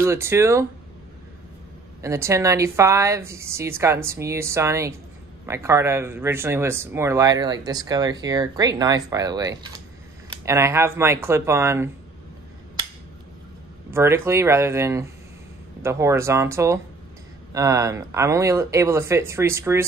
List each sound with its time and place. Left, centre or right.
0.0 s speech: centre
2.0 s speech: centre
13.8 s speech: centre